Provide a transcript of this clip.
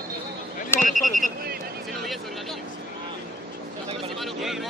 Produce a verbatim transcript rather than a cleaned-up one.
Solo, solo, solo. Hacelo bien sobre la línea. La próxima lo.